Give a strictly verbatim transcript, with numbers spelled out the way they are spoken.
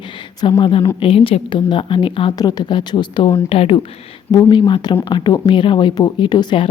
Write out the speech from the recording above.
సమాధానం ఏం చెప్తుందా అని ఆతృతగా చూస్తూ ఉంటాడు. భూమి మాత్రం అటు మీరా వైపు ఇటు శారద.